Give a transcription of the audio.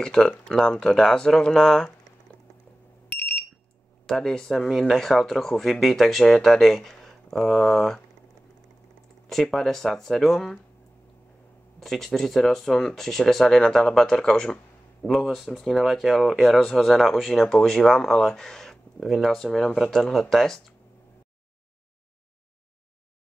To nám to dá zrovna. Tady jsem ji nechal trochu vybít, takže je tady 3,57, 3,48, 3,61. Tahle baterka už dlouho jsem s ní neletěl, je rozhozena, už ji nepoužívám, ale vyndal jsem jenom pro tenhle test.